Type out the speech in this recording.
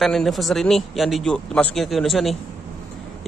10 anniversary ini yang dimasukin ke Indonesia nih.